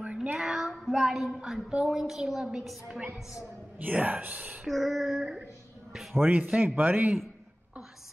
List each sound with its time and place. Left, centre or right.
0.0 s child singing: right
0.4 s child singing: centre
0.8 s female singing: centre
1.7 s a woman's voice: centre
3.8 s speech: right
4.6 s female singing: centre
6.2 s speech: right